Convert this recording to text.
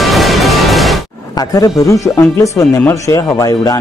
આખરે ભરૂચ અંકલેશ્વરને મળશે હવાઈ ઉડાન.